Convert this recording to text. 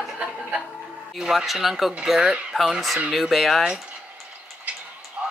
You watching Uncle Garrett pwn some noob AI?